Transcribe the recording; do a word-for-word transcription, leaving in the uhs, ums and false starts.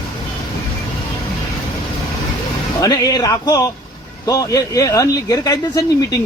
અને એ રાખો તો એ એ અન ગેરકાયદેસરની મિટિંગ.